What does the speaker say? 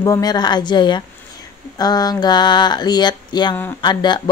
Bawang merah aja ya, nggak lihat yang ada.